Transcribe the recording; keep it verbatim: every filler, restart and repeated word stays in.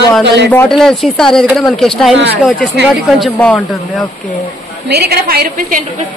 బాగుంది. బాటిల్ సీసా అనేది కూడా మనకి స్టైలిష్ గా వచ్చేసింది కాబట్టి కొంచెం బాగుంటుంది. ఓకే. మీరు ఇక్కడ five rupees, ten rupees.